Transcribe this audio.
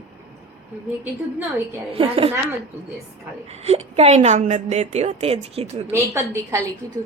મેં કીધું જ ન હોય ક્યારે, મારું નામ જ તું દેશ ખાલી. કાંઈ નામ નથી દેતી હો, તે જ કીધું તું. મેં એક જ દી ખાલી કીધું.